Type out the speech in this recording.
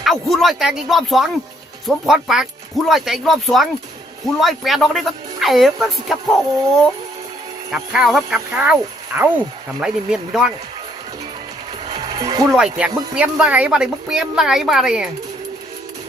เอาคูณร้อยแตกอีกรอบสองสมพรปากคูณร้อยแตกอีกรอบสองคูณ108ดอกนี้ก็เต็มกันสิครับผม กับข้าวครับกับข้าว เอากำไรเนียนๆพี่น้อง คูณร้อยแตกมึงเปลี่ยนได้มาดิมึงเปลี่ยนได้มาดิ